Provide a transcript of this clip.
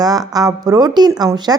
ಆ ಪ್ರೋಟೀನ್ ಅಂಶ.